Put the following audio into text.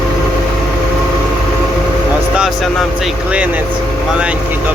Остався нам цей клинець маленький.